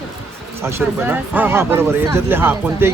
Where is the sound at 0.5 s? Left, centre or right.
Centre.